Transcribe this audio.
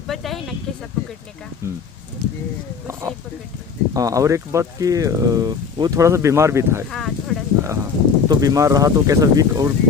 पता है ना कैसा पकड़ने का, उसे ही पकड़ रहे। हाँ, और एक बात कि वो थोड़ा सा बीमार भी था। हाँ, थोड़ा सा। हाँ, तो बीमार रहा तो कैसा वीक और।